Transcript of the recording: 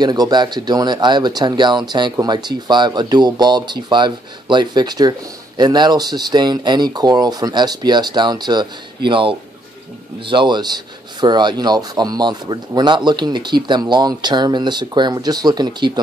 Going to go back to doing it. I have a 10-gallon tank with my T5, a dual bulb T5 light fixture, and that'll sustain any coral from SBS down to, you know, zoas for you know, a month. We're not looking to keep them long term in this aquarium. We're just looking to keep them.